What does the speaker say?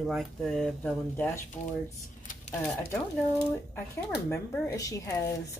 Like the vellum dashboards. I don't know, I can't remember if she has